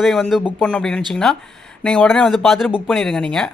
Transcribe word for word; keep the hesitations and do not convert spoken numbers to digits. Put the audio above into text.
வந்து புக் பண்ணணும் அப்படின்னு நினச்சிங்கன்னா நீங்கள் உடனே வந்து பார்த்துட்டு புக் பண்ணிடுங்க நீங்கள்.